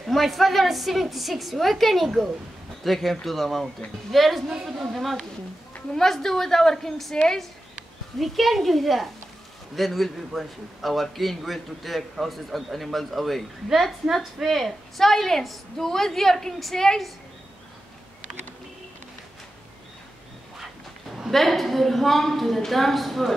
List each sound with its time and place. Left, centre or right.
0.1 s a man's voice: centre
8.2 s a man's voice: centre
20.5 s a woman's voice: centre